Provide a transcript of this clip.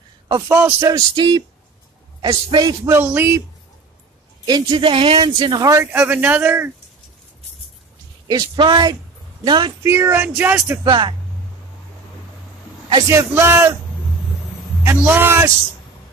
A fall so steep as faith will leap into the hands and heart of another is pride, not fear unjustified. As if love and loss.